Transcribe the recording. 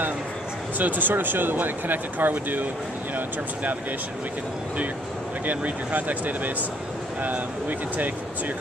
So to sort of show what a connected car would do, in terms of navigation, we can do read your contacts database. We can take, so your